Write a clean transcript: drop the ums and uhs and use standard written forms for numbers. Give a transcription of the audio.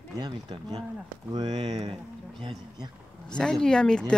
Viens Hamilton, viens. Ouais, viens, viens. Salut Hamilton.